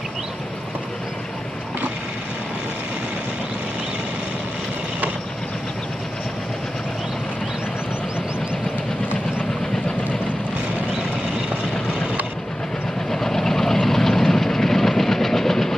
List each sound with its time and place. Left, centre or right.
13.1 s vehicle: centre